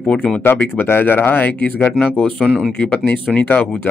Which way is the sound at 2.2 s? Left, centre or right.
Left.